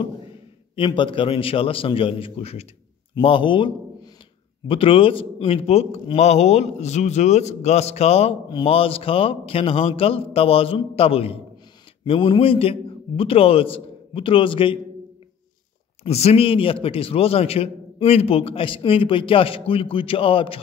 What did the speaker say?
اَمہِ پَتہٕ کَرو اِنشاء اللہ سَمجھاونٕچ کوٗشِش تہِ۔ ماحول، بُترٲژ، أنٛدۍ پوٚک، ماحول، زُو زٲژ، گاسہٕ کھاو، ماز کھاو، کھٮ۪نہٕ ہانکل، توازُن، تبٲہی۔ مےٚ ووٚن وٕنۍ تہِ، بُترٲژ، بُترٲژ گٔے زٔمیٖن یَتھ پٮ۪ٹھ أسۍ روزان چھِ، أنٛدۍ پوٚک، اَسہِ أنٛدۍ پٔکۍ کیٛاہ چھُ، کُلۍ کُٹۍ چھِ، آب چھُ۔